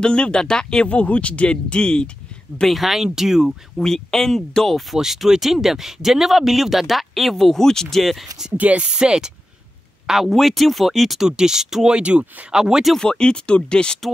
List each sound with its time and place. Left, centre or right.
0.0 s speech: centre
0.8 s speech: left
2.7 s speech: centre
3.8 s speech: centre
4.9 s speech: centre
8.0 s speech: centre
8.5 s speech: right
10.0 s speech: centre; by 12.5 s right
12.5 s speech: centre
12.9 s speech: centre